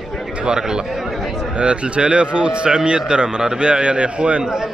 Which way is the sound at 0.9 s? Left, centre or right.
Centre.